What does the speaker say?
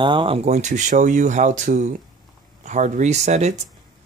Now I'm going to show you how to hard reset it.